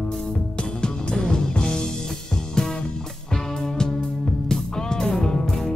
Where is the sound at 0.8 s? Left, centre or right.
Left.